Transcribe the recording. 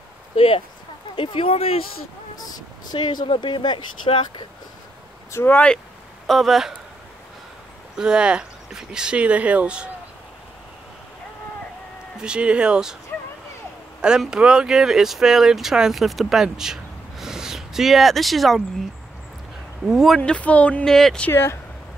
So yeah, if you want to see us on a BMX track, it's right over there. If you can see the hills. If you see the hills. And then Brogan is failing trying to lift the bench. So yeah, this is our wonderful nature.